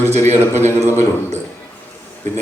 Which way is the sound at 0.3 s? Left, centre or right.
Right.